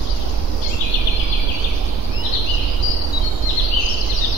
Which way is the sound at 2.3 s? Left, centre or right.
Left.